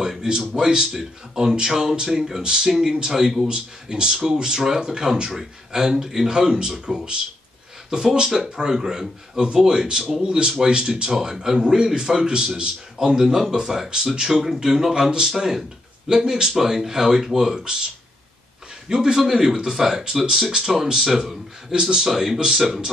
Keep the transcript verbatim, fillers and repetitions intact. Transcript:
Is wasted on chanting and singing tables in schools throughout the country and in homes, of course. The four-step program avoids all this wasted time and really focuses on the number facts that children do not understand. Let me explain how it works. You'll be familiar with the fact that six times seven is the same as seven times